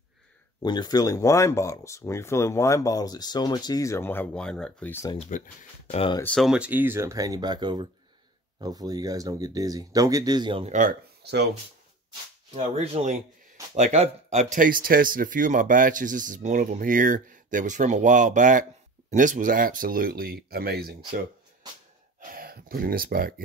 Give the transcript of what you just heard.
When you're filling wine bottles. When you're filling wine bottles, it's so much easier. I'm going to have a wine rack for these things, but it's so much easier. I'm panning you back over. Hopefully you guys don't get dizzy. Don't get dizzy on me. All right. So now originally, like I've taste tested a few of my batches. This is one of them here that was from a while back, and this was absolutely amazing. So putting this back.